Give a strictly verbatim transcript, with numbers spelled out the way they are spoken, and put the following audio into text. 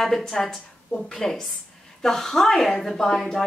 Habitat or place. The higher the biodiversity,